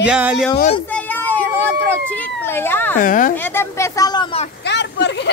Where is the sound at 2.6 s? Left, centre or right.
Centre.